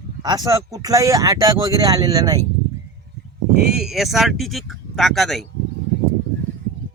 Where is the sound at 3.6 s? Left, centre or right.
Centre.